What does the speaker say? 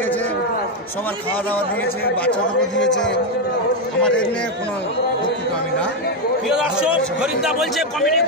সবার খাওয়া দাওয়া দিয়েছে, বাচ্চাদেরও দিয়েছে। আমার এমনি কোনো দুঃখিত আমি না। প্রিয় দর্শক, ফরিদা বলছে কমিটি।